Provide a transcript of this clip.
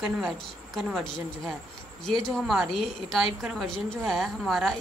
Conversion जो है, ये जो हमारी टाइप कन्वर्जन जो है हमारा।